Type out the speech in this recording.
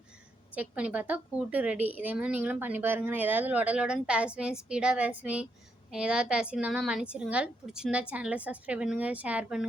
Check பண்ணி பார்த்தா கூட்டு ரெடி. இதே மாதிரி நீங்களும் பண்ணி பாருங்கள். நான் ஏதாவது லொட லொடன்னு பேசுவேன், ஸ்பீடாக பேசுவேன். ஏதாவது பேசியிருந்தோம்னா மன்னிச்சிருங்கள். பிடிச்சிருந்தா சேனலை சப்ஸ்கிரைப் பண்ணுங்கள், ஷேர் பண்ணுங்கள்.